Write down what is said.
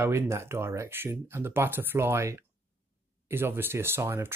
In that direction, and the butterfly is obviously a sign of